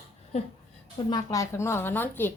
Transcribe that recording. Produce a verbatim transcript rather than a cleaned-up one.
เพิ่นมักหลายข้างนอกก็นอนจิก